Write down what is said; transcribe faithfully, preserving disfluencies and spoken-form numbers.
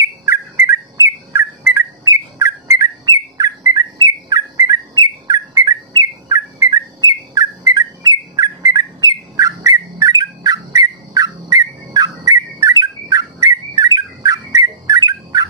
(no speech)